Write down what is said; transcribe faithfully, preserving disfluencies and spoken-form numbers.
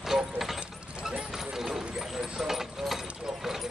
Chocolate. And this is where we hope we get a nice summer. Northern chocolate.